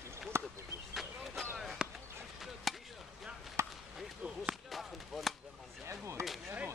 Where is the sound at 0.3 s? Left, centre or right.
Right.